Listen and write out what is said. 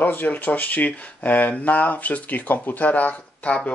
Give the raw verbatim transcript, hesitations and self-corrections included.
Rozdzielczości na wszystkich komputerach taby.